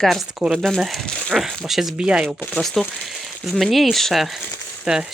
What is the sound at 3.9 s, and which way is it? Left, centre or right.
Speech, centre.